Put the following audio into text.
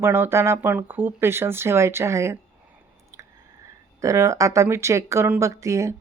बनवताना पण खूप पेशन्स ठेवायचे आहेत. तर आता मी चेक करून बघते आहे.